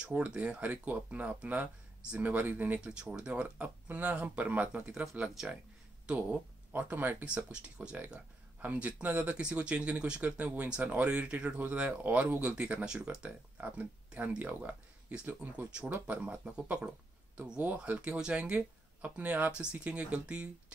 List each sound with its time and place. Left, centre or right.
0.1 s speech: centre
2.8 s speech: centre
5.2 s speech: centre
6.7 s speech: right
17.6 s speech: right